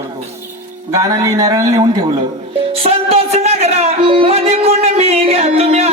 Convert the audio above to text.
गाणं लिहिणाऱ्याने लिहून ठेवलं, संतोष नगरा मध्ये कुण मी घ्या तुम्ही.